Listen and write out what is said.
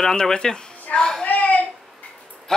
Down there with you? Shout when!